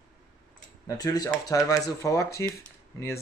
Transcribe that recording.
Natürlich auch teilweise UV-aktiv. Und ihr